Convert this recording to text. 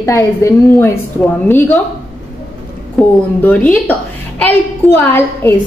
Es de nuestro amigo Condorito, el cual es